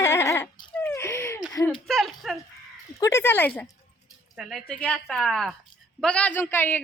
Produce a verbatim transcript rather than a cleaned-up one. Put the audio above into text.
चल चल. कुठे चालायचं? चालायचं की आता. बघ अजून काय एक.